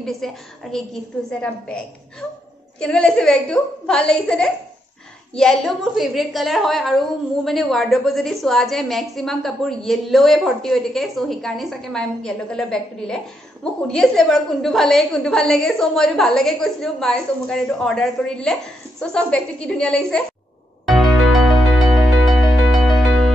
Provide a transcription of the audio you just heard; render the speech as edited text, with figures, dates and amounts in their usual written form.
দিছে আৰু সেই গিফ্টটো হৈছে এটা বেগ। কেনেকুৱা লাগিছে বেগটো? ভাল লাগিছেনে? য়েল্ল' মোৰ ফেভৰেট কালাৰ হয় আৰু মোৰ মানে ৱাৰ্ডৰবত যদি চোৱা যায়, মেক্সিমাম কাপোৰ য়েল্ল'ৱে ভৰ্তি হৈ থাকে। চ' সেইকাৰণে চাগে মায়ে মোক য়েল্ল' কালাৰ বেগটো দিলে। মোক সুধি আছিলে বাৰু কোনটো ভাল লাগে, কোনটো ভাল লাগে। চ' মই এইটো ভাল লাগে কৈছিলোঁ, মায়ে চ' মোৰ কাৰণে এইটো অৰ্ডাৰ কৰি দিলে। চ' চাওক বেগটো কি ধুনীয়া লাগিছে।